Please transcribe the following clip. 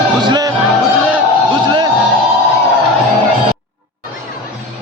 বুঝলে বুঝলে বুঝলে।